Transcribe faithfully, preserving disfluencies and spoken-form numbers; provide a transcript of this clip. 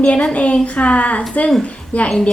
เดียนั่นเองค่ะ ซึ่งอย่างอินเดีย